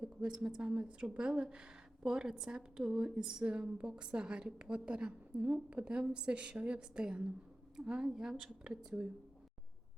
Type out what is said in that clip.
Колись ми з вами зробили по рецепту із бокса Гаррі Поттера. Ну, подивимося, що я встигну. А я вже працюю.